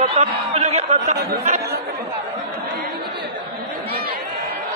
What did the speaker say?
Joget.